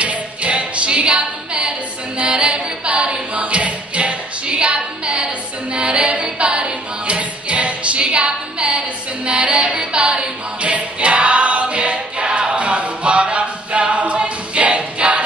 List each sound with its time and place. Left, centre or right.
0.0 s music: right
2.1 s a capella: right